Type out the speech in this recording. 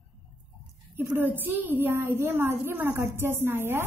ఇప్పుడు వచ్చి ఇదే మాదిరి మనం కట్ చేసినాయ.